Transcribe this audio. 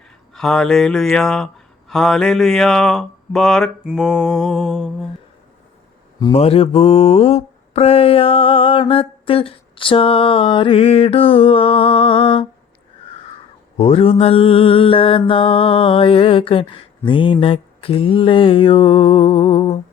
Hallelujah, hallelujah, ബാറക്മോ. മരുഭൂപ്രയാണത്തിൽ ചാരിടുവാ ഒരു നല്ല നായകൻ നിനക്കില്ലയോ?